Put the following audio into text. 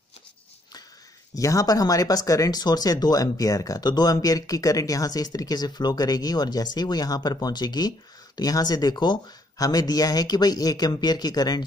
यहाँ पर हमारे पास करंट सोर्स है 2 एम्पियर का, तो 2 एम्पियर की करंट यहाँ से इस तरीके से फ्लो करेगी और जैसे ही वो यहाँ पर पहुंचेगी तो यहाँ से देखो हमें दिया है कि भाई 1 एम्पियर की करंट।